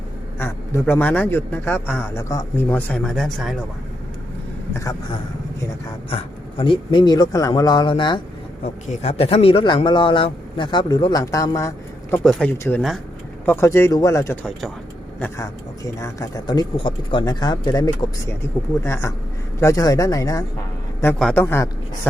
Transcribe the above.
โดยประมาณนั้นหยุดนะครับแล้วก็มีมอเตอร์ไซค์มาด้านซ้ายระวัง นะครับโอเคนะครับตอนนี้ไม่มีรถข้างหลังมารอเรานะโอเคครับแต่ถ้ามีรถหลังมารอเรานะครับ หรือรถหลังตามมาต้องเปิดไฟฉุกเฉินนะเพราะเขาจะได้รู้ว่าเราจะถอยจอดนะครับโอเคนะครับแต่ตอนนี้ครูขอปิดก่อนนะครับ จะได้ไม่กลบเสียงที่ครูพูดนะอ่ะเราจะถอยด้านไหนนะ ขวา ด้านขวาต้องหัก